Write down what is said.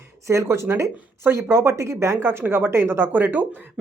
సేల్కి వచ్చిందండి. సో ఈ ప్రాపర్టీకి బ్యాంక్ ఆక్షన్ కాబట్టి ఇంత తక్కువ రేటు.